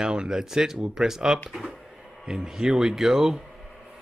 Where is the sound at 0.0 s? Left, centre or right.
Centre.